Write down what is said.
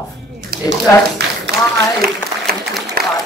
It just flies.